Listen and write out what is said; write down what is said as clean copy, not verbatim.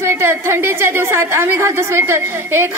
Sweater. थंडीच्या दिवसात आम्ही घालतो स्वेटर. एक.